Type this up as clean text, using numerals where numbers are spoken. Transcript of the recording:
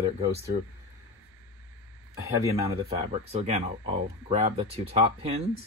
It goes through a heavy amount of the fabric. So again, I'll grab the two top pins.